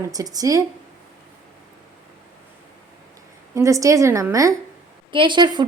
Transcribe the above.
ஆரம்பிச்சிருச்சு. இந்த ஸ்டேஜில் நம்ம கேஷர் ஃபுட்.